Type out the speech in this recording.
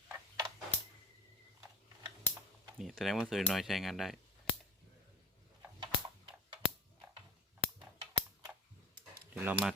นี่แสดงว่าโซลินอยด์ใช้งานได้ เดี๋ยวเรามา